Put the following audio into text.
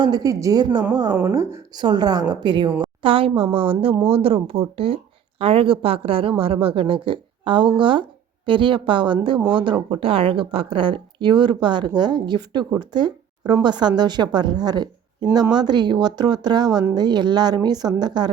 குழந்தைக்கு ஜீரணமும் ஆகும்னு சொல்கிறாங்க பெரியவங்க. தாய் மாமா வந்து மோதிரம் போட்டு அழகு பார்க்குறாரு மருமகனுக்கு. அவங்க பெரியப்பா வந்து மோதிரம் போட்டு அழகு பார்க்குறாரு. இவர் பாருங்க கிஃப்ட்டு கொடுத்து ரொம்ப சந்தோஷப்படுறாரு. இந்த மாதிரி ஒருத்தர் ஒருத்தராக வந்து எல்லாருமே சொந்தக்கார.